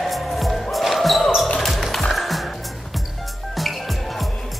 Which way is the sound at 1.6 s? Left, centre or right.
Centre.